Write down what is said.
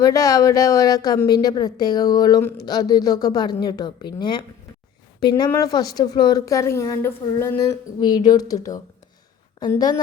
അവിടെ ഓരോ കമ്പനീന്റെ പ്രത്യേകതകളും അതും ഇതൊക്കെ പറഞ്ഞു കേട്ടോ. പിന്നെ നമ്മൾ ഫസ്റ്റ് ഫ്ലോർക്ക് ഇറങ്ങിയാണ്ട് ഫുള്ളൊന്ന് വീഡിയോ എടുത്തിട്ടോ. എന്താ.